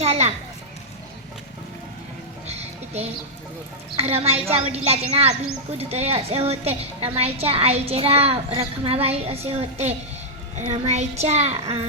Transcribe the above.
झाला. तिथे रमाईच्या वडिलाचे नाव भिंकू धुतरे असे होते. रमाईच्या आईचे नाव रखमाबाई असे होते. रमाईच्या.